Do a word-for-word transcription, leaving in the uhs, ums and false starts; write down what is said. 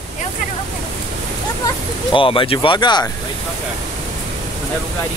Eu quero, eu quero. Eu posso subir. Ó, mas devagar. Vai devagar. Não é lugarinho.